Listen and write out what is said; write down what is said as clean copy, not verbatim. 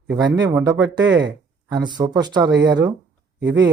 ఇవన్నీ ఉండబట్టే ఆయన సూపర్ స్టార్ అయ్యారు. ఇది.